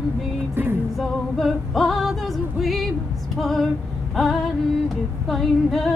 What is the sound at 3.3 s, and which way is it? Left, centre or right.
Female singing, centre.